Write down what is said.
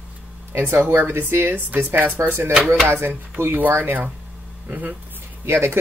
And so whoever this is, this past person, they're realizing who you are now. Yeah, they could.